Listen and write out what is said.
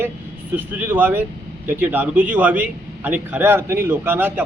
सुटसुटीत व्हावेत, त्याची डागडुजी व्हावी आणि खऱ्या अर्थाने लोकांना त्या.